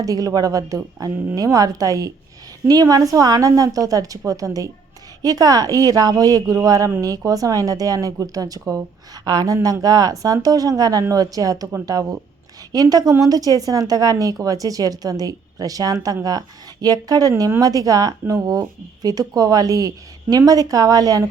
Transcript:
దిగులు పడవద్దు, అన్నీ మారుతాయి. నీ మనసు ఆనందంతో తడిచిపోతుంది. ఇక ఈ రాబోయే గురువారం నీ కోసమైనదే అని గుర్తుంచుకో. ఆనందంగా సంతోషంగా నన్ను వచ్చి హత్తుకుంటావు. ఇంతకు ముందు చేసినంతగా నీకు వచ్చి చేరుతుంది. ప్రశాంతంగా ఎక్కడ నెమ్మదిగా నువ్వు వెతుక్కోవాలి, నెమ్మది కావాలి.